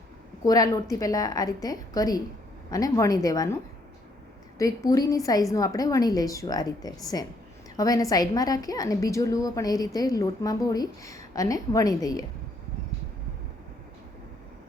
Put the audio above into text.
કોરા લોટથી પહેલાં આ રીતે કરી અને વણી દેવાનું. તો એક પૂરીની સાઇઝનું આપણે વણી લઈશું આ રીતે સેમ. હવે એને સાઈડમાં રાખીએ અને બીજો લુવો પણ એ રીતે લોટમાં બોળી અને વણી દઈએ.